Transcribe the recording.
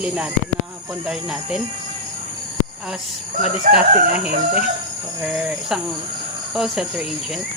Natin na pundar natin as madiskarteng ahente or isang call center agent.